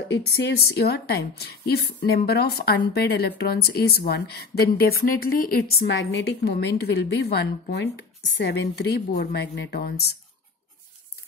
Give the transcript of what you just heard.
It saves your time. If number of unpaired electrons is 1, then definitely its magnetic moment will be 1.73 Bohr magnetons.